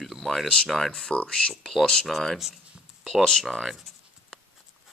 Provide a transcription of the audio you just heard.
Do the minus 9 first. So plus 9, plus 9.